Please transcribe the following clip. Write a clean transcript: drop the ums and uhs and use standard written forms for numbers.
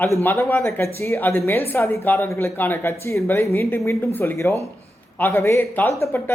அது மதவாத கட்சி, அது மேல் சாதிக்காரர்களுக்கான கட்சி என்பதை மீண்டும் மீண்டும் சொல்கிறோம். ஆகவே தாழ்த்தப்பட்ட